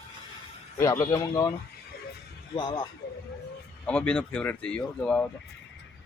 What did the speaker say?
ભાઈ, આપણે કયો મંગાવવાનો? વાહ વાહ. આમાં બેનો ફેવરેટ થઈ ગયો ગવા તો.